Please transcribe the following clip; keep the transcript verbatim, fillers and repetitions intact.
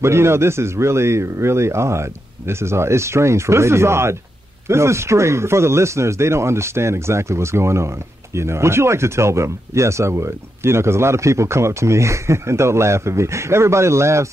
But, you know, this is really, really odd. This is odd. It's strange for radio. This is odd. This No, is strange. For the listeners, they don't understand exactly what's going on. You know, I, Would you like to tell them? Yes, I would. You know, 'cause a lot of people come up to me and don't laugh at me. Everybody laughs.